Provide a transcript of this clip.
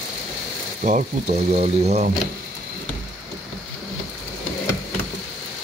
Կարկուտ ա գալի, հա։